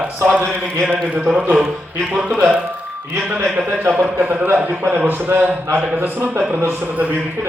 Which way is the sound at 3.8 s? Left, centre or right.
Right.